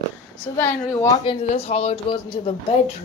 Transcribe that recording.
So then we walk into this hallway, which goes into the bedroom.